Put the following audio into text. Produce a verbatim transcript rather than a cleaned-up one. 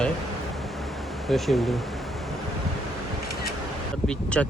आहे तो शिवलिंग. बीचच्या.